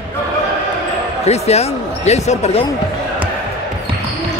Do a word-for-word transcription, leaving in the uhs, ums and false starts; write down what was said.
Cristian, Jason, perdón.